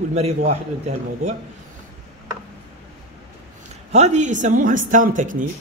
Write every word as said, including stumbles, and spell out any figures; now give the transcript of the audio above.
والمريض واحد وانتهى الموضوع. هذه يسموها Stamm technique.